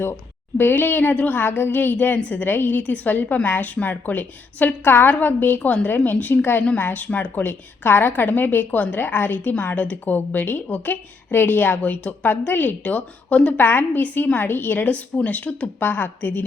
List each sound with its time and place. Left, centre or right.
0.5 s a woman's voice: left
13.6 s a woman's voice: left
14.8 s a woman's voice: left